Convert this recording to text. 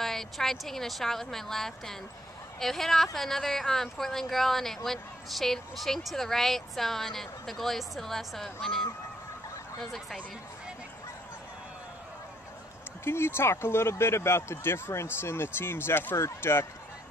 I tried taking a shot with my left, and it hit off another Portland girl, and it went shanked to the right, so and the goalie was to the left, so it went in. It was exciting. Can you talk a little bit about the difference in the team's effort?